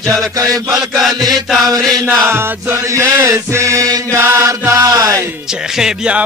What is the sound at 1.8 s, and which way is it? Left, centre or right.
Chant, centre.